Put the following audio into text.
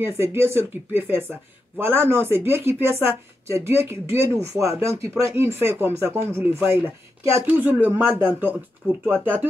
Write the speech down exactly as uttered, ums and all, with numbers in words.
C'est Dieu seul qui peut faire ça. Voilà, non, c'est Dieu qui fait ça. C'est Dieu qui, Dieu nous voit. Donc, tu prends une feuille comme ça, comme vous le voyez là, qui a toujours le mal dans ton, pour toi. Tu as